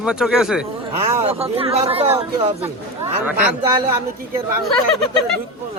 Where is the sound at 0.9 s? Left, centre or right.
Right.